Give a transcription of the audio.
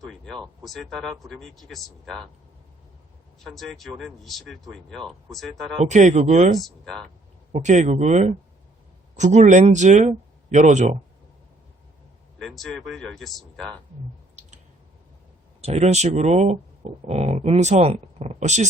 도이며 곳에 따라 구름이 끼겠습니다. 현재 기온은 21도이며 곳에 따라 구름이 오케이, 구글. 끼어 있습니다. 오케이 구글, 구글 렌즈 열어줘. 렌즈 앱을 열겠습니다. 자, 이런 식으로 음성